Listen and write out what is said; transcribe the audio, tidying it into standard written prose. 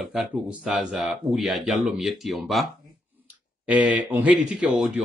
Barakatuh, Oustaz Ɓuuriya Diallo, mi yetti on ba. E on heɗitike o audio.